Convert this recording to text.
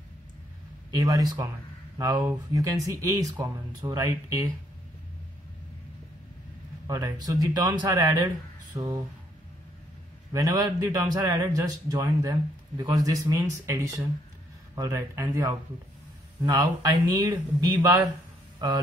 A bar is common. Now you can see A is common, so write A. Alright, so the terms are added. So whenever the terms are added, just join them, because this means addition. Alright, and the output. Now I need B bar.